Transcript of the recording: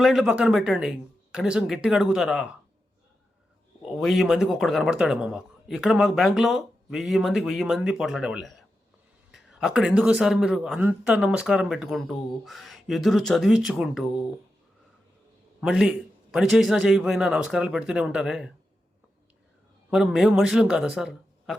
కంప్లైంట్లు పక్కన పెట్టండి, కనీసం గట్టిగా అడుగుతారా? 1000 మందికి ఒక్కడు కనబడతాడేమో మాకు. ఇక్కడ మాకు బ్యాంకులో 1000 మందికి 1000 మంది పోట్లాడేవాళ్ళే. అక్కడ ఎందుకు సార్ మీరు అంత నమస్కారం పెట్టుకుంటూ ఎదురు చదివించుకుంటూ మళ్ళీ పని చేసినా చేయకపోయినా నమస్కారాలు పెడుతూనే ఉంటారే? మరి మేము మనుషులం కాదా సార్?